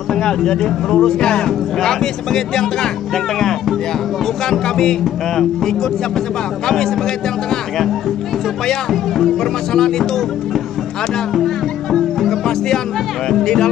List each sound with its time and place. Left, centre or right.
0.1 s a sound: left
0.5 s speech: centre
0.9 s speech: left
4.5 s speech: centre
8.9 s speech: centre
9.4 s speech: centre
11.3 s music: centre
13.3 s speech: centre